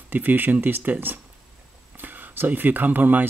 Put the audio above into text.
diffusion distance. So if you compromise